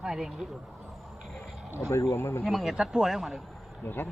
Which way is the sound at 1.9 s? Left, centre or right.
Left.